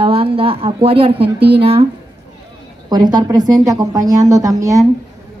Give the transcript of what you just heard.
La banda Acuario Argentina por estar presente acompañando también.